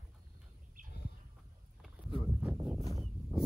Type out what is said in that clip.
Do it.